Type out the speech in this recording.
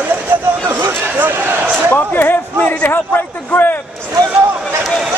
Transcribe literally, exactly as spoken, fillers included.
Bump your hips, Smitty, to help break the grip. Stay low.